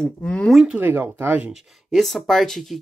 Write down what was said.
Muito legal, tá, gente? Essa parte aqui.